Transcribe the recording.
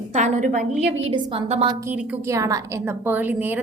താൻ ഒരു വലിയ വീട് സ്വന്തമാക്കിയിരിക്കുകയാണ് എന്ന് പേളി നേരത്തെ.